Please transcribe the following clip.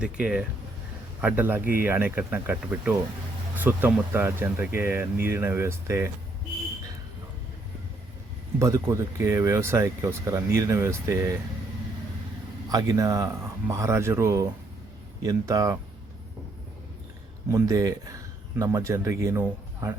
ಇದಕ್ಕೆ ಅಡ್ಡಲಾಗಿ ಅಣೆಕಟ್ಟನ್ನ ಕಟ್ಟಿಬಿಟ್ಟು ಸುತ್ತಮುತ್ತ ಜನರಿಗೆ ನೀರಿನ ವ್ಯವಸ್ಥೆ, ಬದುಕೋದಕ್ಕೆ ವ್ಯವಸಾಯಕ್ಕೋಸ್ಕರ ನೀರಿನ ವ್ಯವಸ್ಥೆ. ಆಗಿನ ಮಹಾರಾಜರು ಎಂಥ ಮುಂದೆ ನಮ್ಮ ಜನರಿಗೇನು.